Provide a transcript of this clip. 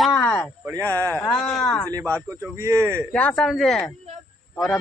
है, बढ़िया है, हाँ। इसलिए बात को चोबिए। क्या समझे? और।